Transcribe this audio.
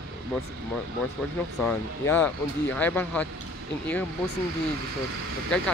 Was wollte ich noch sagen? Ja, und die Rheinbahn hat in ihren Bussen die Verkehr.